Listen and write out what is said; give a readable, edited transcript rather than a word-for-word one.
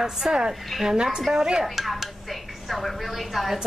Set, and that's about it. So it really does. That's